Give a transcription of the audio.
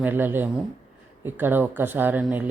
వెళ్ళలేము. ఇక్కడ ఒక్కసారి వెళ్ళి.